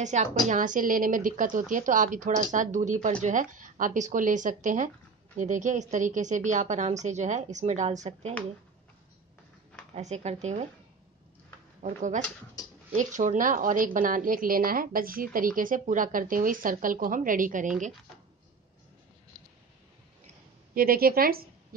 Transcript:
जैसे आपको यहाँ से लेने में दिक्कत होती है तो आप थोड़ा सा दूरी पर जो है आप इसको ले सकते हैं। ये देखिए इस तरीके से भी आप आराम से जो है इसमें डाल सकते हैं, ये ऐसे करते हुए, और को बस एक छोड़ना और एक लेना है। बस इसी तरीके से पूरा करते हुए इस सर्कल को हम रेडी करेंगे। ये देखिए फ्रेंड्स,